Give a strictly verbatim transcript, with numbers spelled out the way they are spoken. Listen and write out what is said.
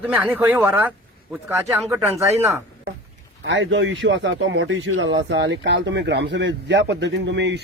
तुमी आनी खंय व्हरात, उदकाची आमकां टंचाई ना. आयज जो इश्यू आसा तो मोठो इश्यू जाल्लो आसा आनी काल तुमी ग्रामसभेत ज्या पद्दतीन तुमी.